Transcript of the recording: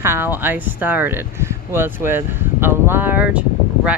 How I started was with a large